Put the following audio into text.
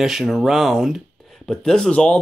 Around, but this is all.